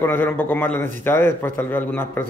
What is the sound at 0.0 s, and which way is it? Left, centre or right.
A man's voice, centre.